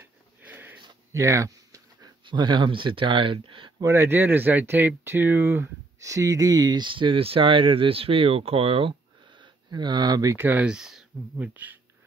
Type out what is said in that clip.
Yeah, my arms are tired. What I did is I taped two CDs to the side of this RealCoil, because, which